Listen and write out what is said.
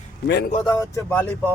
Main কথা হচ্ছে বালি পাওয়া।